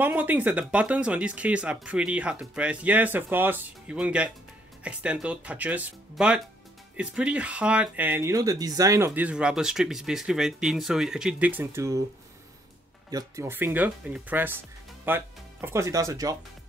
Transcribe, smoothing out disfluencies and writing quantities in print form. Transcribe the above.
One more thing is that the buttons on this case are pretty hard to press. Yes, of course, you won't get accidental touches, but it's pretty hard, and you know the design of this rubber strip is basically very thin, so it actually digs into your finger when you press, but of course it does a job.